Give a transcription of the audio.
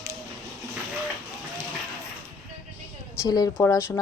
ছেলের পড়াশোনা।